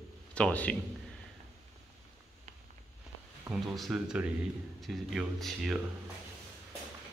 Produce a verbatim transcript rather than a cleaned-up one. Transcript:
造型。工作室这里就是油漆了。